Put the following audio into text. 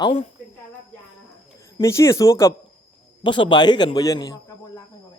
เอ้า เป็นการรับยานะคะ มีขี้สูกับ บ่สบายคือกันบ่ยะนี่ กระมวลรักมันบ่แม่